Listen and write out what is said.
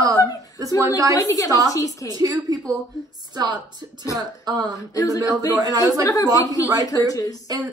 This one guy stopped, two people stopped to in the middle of the door, and I was like walking right through, and